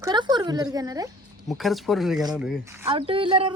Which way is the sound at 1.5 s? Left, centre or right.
Centre.